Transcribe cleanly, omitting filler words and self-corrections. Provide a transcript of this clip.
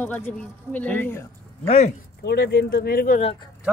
होगा जब मिलेंगे। ठीक है। नहीं। थोड़े दिन तो मेरे को रख।